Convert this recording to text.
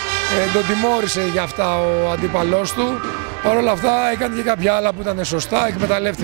Τον τιμώρησε για αυτά ο αντίπαλός του. Παρ' όλα αυτά έκανε και κάποια άλλα που ήταν σωστά, εκμεταλλεύτηκε.